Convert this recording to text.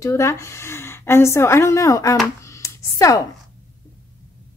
Do that. And so I don't know. So.